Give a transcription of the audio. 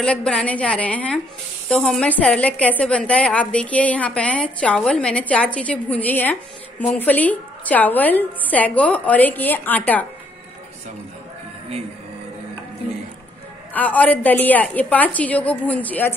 Cerelac बनाने जा रहे हैं। तो होममेड सेरेलैक कैसे बनता है आप देखिए। यहाँ पे है चावल, मैंने 4 चीजें भूंजी है, मूंगफली, चावल, सैगो और एक ये आटा और दलिया। ये 5 चीजों को भूंज।